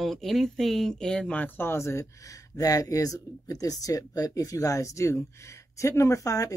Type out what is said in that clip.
Anything in my closet that is with this tip, but if you guys do. Tip number 5.